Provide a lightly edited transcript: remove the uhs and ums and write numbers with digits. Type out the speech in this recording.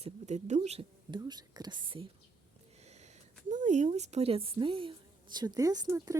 Це буде дуже-дуже красиво. Ну і ось поряд з нею чудесна.